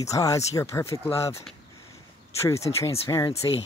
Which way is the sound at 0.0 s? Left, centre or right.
Centre.